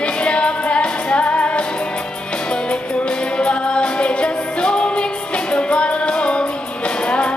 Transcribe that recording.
Up that time, but liquor and love, they just so mix, leave the bottle on me behind.